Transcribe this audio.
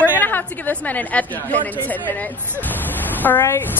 We're going to have to give this man an EpiPen in 10 minutes. All right.